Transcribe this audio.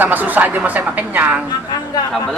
Sama susah aja mas, saya mah kenyang. Makan nggak? Sambal.